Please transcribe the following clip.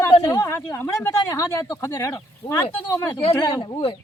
વાત છે હો, હાચી વાત. હમણાં બેટા ને હા દે તો ખબર હેડો. આજ તો હમણાં કે ને, ઉવે.